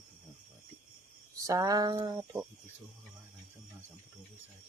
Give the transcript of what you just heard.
สาธุ อิติโสภะคะวาอะระหังสัมมาสัมพุทโธวิชชาจ